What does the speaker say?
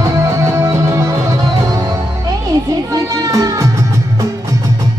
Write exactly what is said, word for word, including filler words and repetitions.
ए।